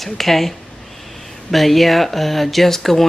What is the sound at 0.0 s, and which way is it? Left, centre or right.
Speech, centre.